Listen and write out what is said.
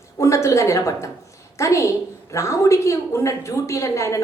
ఉన్నతులుగా నిలబడతాం. కానీ రాముడికి ఉన్న డ్యూటీలన్నీ ఆయన.